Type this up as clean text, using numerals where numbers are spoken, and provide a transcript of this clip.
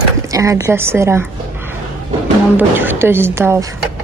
Для сира. Мабуть, хтось дав.